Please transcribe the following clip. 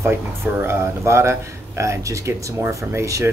Fighting for Nevada, and just getting some more information.